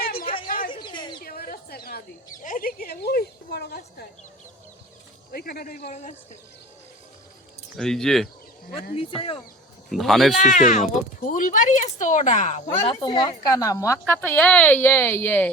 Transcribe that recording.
এদিকে ওই বড় গাছটায়, ওইখানের ওই বড় গাছটায়। এই যে ধানের শীষের মতো। ফুল বাড়ি আসতো ওটা, ওটা তো মক্কা না, মক্কা তো এই এই এই।